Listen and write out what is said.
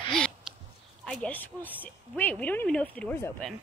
I guess we'll see. Wait, we don't even know if the door's open.